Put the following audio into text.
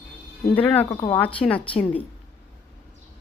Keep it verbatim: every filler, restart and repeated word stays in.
ఇందులో నాకు ఒక వాచ్ నచ్చింది.